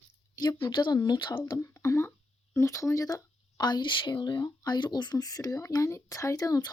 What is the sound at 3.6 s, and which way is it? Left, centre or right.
Speech, left.